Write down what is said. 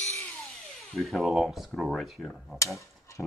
We have a long screw right here, okay? So